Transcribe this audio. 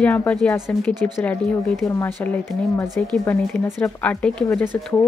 यहाँ पर जी आसिम की चिप्स रेडी हो गई थी और माशाल्लाह इतने मज़े की बनी थी ना, सिर्फ आटे की वजह से।